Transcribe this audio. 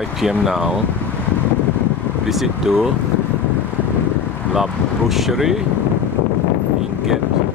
5 p.m. now. Visit to La Brucherie in Gap.